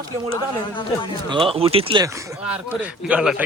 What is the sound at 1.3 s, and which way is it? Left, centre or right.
Speech, centre.